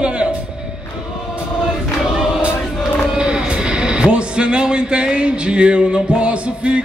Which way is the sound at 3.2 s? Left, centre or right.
Centre.